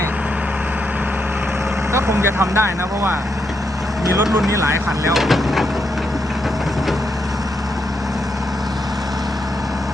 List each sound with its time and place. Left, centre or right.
1.9 s speech: right
4.4 s speech: right
4.9 s speech: centre